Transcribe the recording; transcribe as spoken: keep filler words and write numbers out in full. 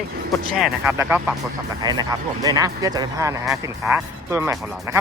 กดแชร์นะครับแล้วก็ฝากกด subscribe นะครับให้ผมด้วยนะ เพื่อจะไม่พลาดนะฮะสินค้าตัวใหม่ของเรานะครับ